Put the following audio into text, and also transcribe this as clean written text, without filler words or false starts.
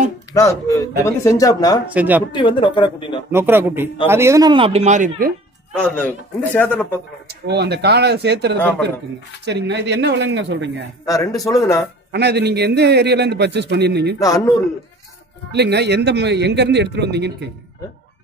இது வந்து செஞ்சாப்னா. செஞ்சாப். குட்டி வந்து நொக்கரா குட்டினா. நொக்கரா குட்டி. அது எதனால அப்படி மாறி இருக்கு? அந்த குண்டி சேத்துல பாத்துக்கணும். ஓ, அந்த காலை சேர்த்துறத பொறுத்து இருக்குங்க. சரிங்கண்ணா, இது என்ன விலைங்க சொல்றீங்க? நான் ரெண்டு சொல்லுதுண்ணா. அண்ணா, இது நீங்க எந்த ஏரியால இருந்து பர்ச்சேஸ் பண்ணிருந்தீங்க? நான் அன்னூர். இல்லைங்கண்ணா, எங்க இருந்து எடுத்துட்டு வந்தீங்கன்னு கேக்குறேன்.